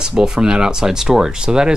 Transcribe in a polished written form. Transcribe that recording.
From that outside storage. So that is